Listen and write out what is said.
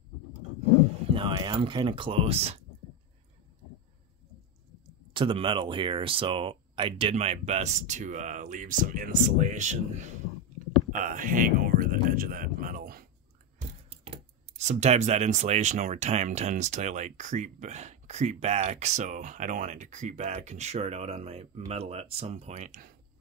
Now I am kind of close to the metal here, so I did my best to leave some insulation hang over the edge of that metal. Sometimes that insulation over time tends to like creep back, so I don't want it to creep back and short out on my metal at some point.